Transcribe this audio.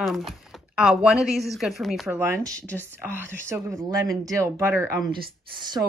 One of these is good for me for lunch. Just, oh, they're so good with lemon, dill, butter. Just so